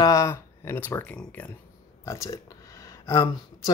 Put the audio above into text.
And it's working again. That's it. So.